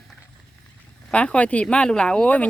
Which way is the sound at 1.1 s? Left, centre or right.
Centre.